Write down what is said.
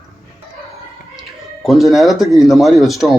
கொஞ்ச நேரத்துக்கு இந்த மாதிரி வச்சிட்டோம்.